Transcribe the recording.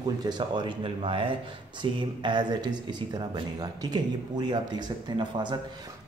जैसा ओरिजिनल में आया है, same as it is इसी तरह बनेगा, ठीक है। ये पूरी आप देख सकते हैं नफासत।